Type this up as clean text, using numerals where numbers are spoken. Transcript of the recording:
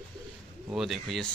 वो देखो ये।